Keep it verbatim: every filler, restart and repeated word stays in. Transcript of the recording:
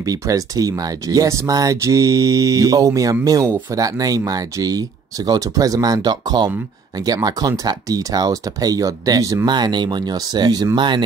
Be Prez T, my G. Yes, my G. You owe me a mill for that name, my G. So go to prezzaman dot com and get my contact details to pay your debt. Using my name on your set. Using my name.